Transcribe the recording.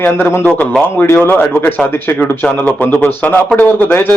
అందరి ముందు ఒక లాంగ్ వీడియోలో అడ్వకేట్ సాదిక్ షేక్ యూట్యూబ్ ఛానల్లో పొందుపరుస్తాను. అప్పటి వరకు దయచేసి.